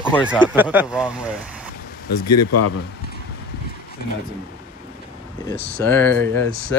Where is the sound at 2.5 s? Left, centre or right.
Left.